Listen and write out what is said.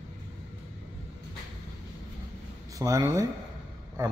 Finally, our